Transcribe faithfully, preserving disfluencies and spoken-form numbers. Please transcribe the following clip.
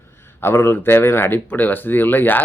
அவர்களுக்கு தேவையான அடிப்படை வசதிகளில் யார்.